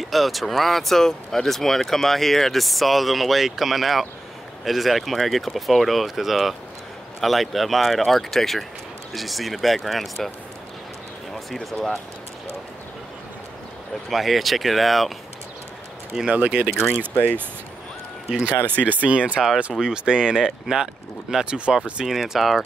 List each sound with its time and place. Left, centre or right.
0.0 s speech: centre
11.3 s speech: centre
14.1 s speech: centre
16.3 s speech: right
18.3 s speech: right; by 22.6 s centre